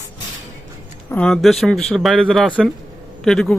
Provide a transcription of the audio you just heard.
দেশ এবং দেশের বাইরে যারা আছেন, টেডি।